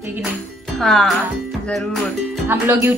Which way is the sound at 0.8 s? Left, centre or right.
Centre.